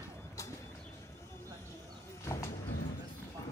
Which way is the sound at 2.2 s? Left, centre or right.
Left.